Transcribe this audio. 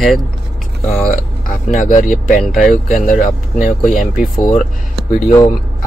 है। आपने अगर ये पेन ड्राइव के अंदर आपने कोई MP4 video.